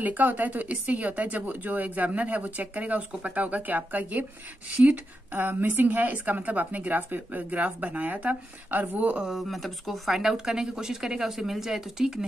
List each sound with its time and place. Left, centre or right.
0.0 s a woman's voice: right
9.3 s speech: centre